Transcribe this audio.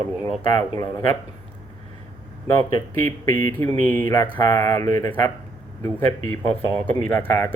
หลวงร9ของเรานะครับ นอกจากที่ปีที่มีราคาเลยนะครับ ดูแค่ปีพศก็มีราคา